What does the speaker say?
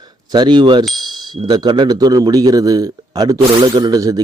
சரி வர்ஸ், இந்த கண்டனத்துடன் முடிகிறது. அடுத்த ஒரு நல்ல கண்டனம்.